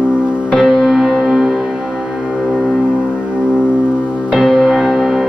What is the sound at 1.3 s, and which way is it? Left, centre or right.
Music, right.